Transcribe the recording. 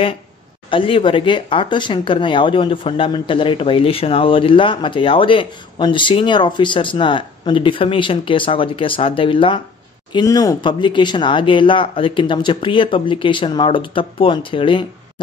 ಅಲ್ಲಿವರೆಗೆ ಆಟೋ ಶಂಕರ್ನ ಯಾವುದೇ ಒಂದು fundamental right violation ಆಗೋದಿಲ್ಲ ಮತ್ತು ಯಾವುದೇ ಒಂದು ಸೀನಿಯರ್ ಆಫೀಸರ್ಸ್ನ ಒಂದು ಡಿಫಮೇಷನ್ ಕೇಸ್ ಆಗೋದಕ್ಕೆ ಸಾಧ್ಯವಿಲ್ಲ. ಇನ್ನೂ ಪಬ್ಲಿಕೇಶನ್ ಆಗೇ ಇಲ್ಲ, ಅದಕ್ಕಿಂತ ಮುಂಚೆ ಪ್ರಿಯರ್ ಪಬ್ಲಿಕೇಶನ್ ಮಾಡೋದು ತಪ್ಪು ಅಂತ ಹೇಳಿ.